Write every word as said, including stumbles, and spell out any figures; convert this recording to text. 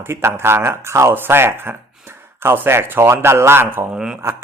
ทิศต่างทางฮะเข้าแทรกฮะ เข้าแทรกช้อนด้านล่างของ